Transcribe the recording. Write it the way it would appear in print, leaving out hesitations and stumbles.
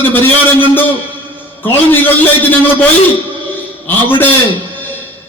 പരിഹാരം കണ്ടു. കോളനികളിലേക്ക് ഞങ്ങൾ പോയി. അവിടെ.